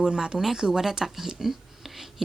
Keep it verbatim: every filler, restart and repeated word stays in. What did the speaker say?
วนมาตรงนี้คือวัฏจักรหิน